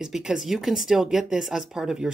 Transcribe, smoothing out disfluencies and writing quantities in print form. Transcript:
is because you can still get this as part of your